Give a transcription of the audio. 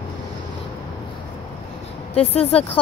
This is a